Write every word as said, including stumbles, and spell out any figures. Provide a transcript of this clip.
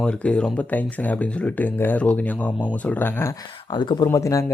இருக்குது, ரொம்ப தேங்க்ஸுங்க அப்படின்னு சொல்லிட்டு இங்கே ரோகிணி அவங்க அம்மாவும் சொல்கிறாங்க. அதுக்கப்புறம் பார்த்தீங்கன்னா.